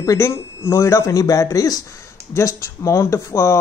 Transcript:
Repeating, no need of any batteries. Just mount.